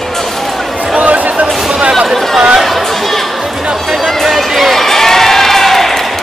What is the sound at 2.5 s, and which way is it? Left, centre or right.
Chatter, centre.